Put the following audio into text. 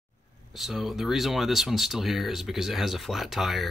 So the reason why this one's still here is because it has a flat tire.